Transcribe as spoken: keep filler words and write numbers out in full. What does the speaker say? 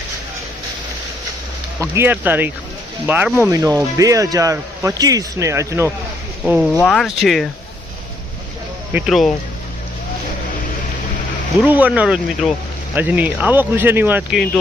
અગિયાર તારીખ, બારમો મહિનો, બે હજાર પચીસને આજનો વાર છે મિત્રો, ગુરુવારના રોજ. મિત્રો, આજની આવક વિશેની વાત કરીએ તો.